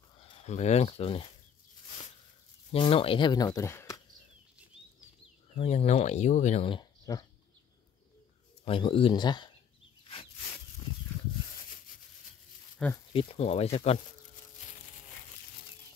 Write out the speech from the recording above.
เบิ่งตัวนี้ ยังน้อยแท้พี่น้องตัวนี้ ยังน้อยอยู่พี่น้องนี่เนาะ ไว้มื้ออื่นซะ ฮะ ปิดหัวไว้ซะก่อน